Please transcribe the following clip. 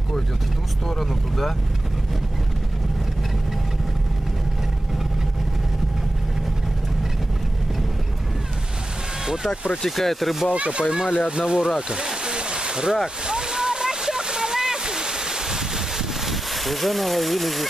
Идет в ту сторону, туда. Вот так протекает рыбалка. Поймали одного рака. Рак. Уже наловили здесь.